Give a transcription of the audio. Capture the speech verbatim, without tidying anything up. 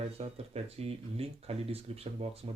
तर त्याची लिंक खाली डिस्क्रिप्शन बॉक्समध्ये.